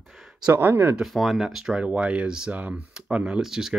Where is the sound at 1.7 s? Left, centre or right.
Right.